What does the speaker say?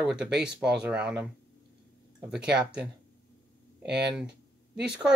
With the baseballs around them of the captain. And these cards.